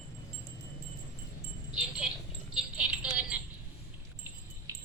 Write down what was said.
กินเผ็ด กินเผ็ดเกินน่ะ